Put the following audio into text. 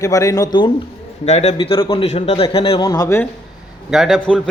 একেবারেই নতুন। গাড়িটার ভিতরে কন্ডিশনটা দেখেন এমন হবে। গাড়িটা ফুল।